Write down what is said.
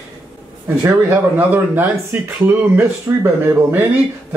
And here we have another Nancy Clue mystery by Mabel Maney, The